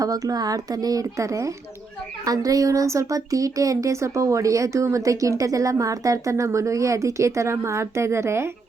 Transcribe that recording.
ಯಾವಾಗಲೂ ಆಡ್ತಾನೆ ಇರ್ತಾರೆ. ಅಂದರೆ ಇವನೊಂದು ಸ್ವಲ್ಪ ತೀಟೆ, ಅಂದರೆ ಸ್ವಲ್ಪ ಹೊಡೆಯೋದು ಮತ್ತು ಕಿಂಟೋದೆಲ್ಲ ಮಾಡ್ತಾ ಇರ್ತಾನೆ ನಮ್ಮ ಮನುಗೆ, ಅದಕ್ಕೆ ಈ ಥರ ಮಾಡ್ತಾ ಇದ್ದಾರೆ.